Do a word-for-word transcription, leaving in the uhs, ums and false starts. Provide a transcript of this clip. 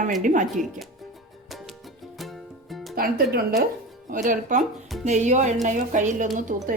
വേണ്ടി മാറ്റി വയ്ക്കാം. തണുത്തിട്ടുണ്ട്. ഒരൽപ്പം നെയ്യോ എണ്ണയോ കയ്യിലൊന്ന് തൂത്ത്.